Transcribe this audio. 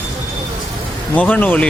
முகநூலில்.